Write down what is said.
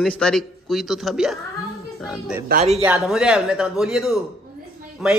19 तारीख कोई तो था भैया। तारीख याद है मुझे, उन्हें तो मत बोलिए तू। मई।